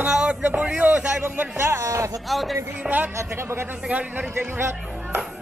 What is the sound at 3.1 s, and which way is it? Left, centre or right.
Speech, right.